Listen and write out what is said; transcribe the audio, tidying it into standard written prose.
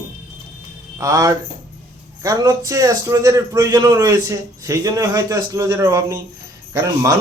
আর কারণ হচ্ছে অ্যাস্ট্রোলজারের প্রয়োজনও রয়েছে, সেই জন্যই হয়তো অ্যাস্ট্রোলজারের অভাব নেই। কারণ মানুষ।